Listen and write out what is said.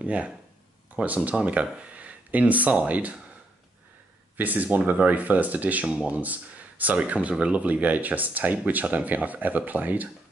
Yeah, quite some time ago. Inside, this is one of the very first edition ones. So it comes with a lovely VHS tape, which I don't think I've ever played.